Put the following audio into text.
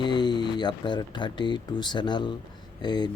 এই আপনার 32 চ্যানেল এই।